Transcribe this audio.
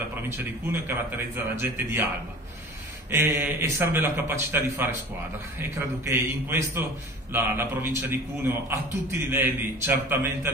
La provincia di Cuneo, caratterizza la gente di Alba e serve la capacità di fare squadra, e credo che in questo la provincia di Cuneo a tutti i livelli, certamente.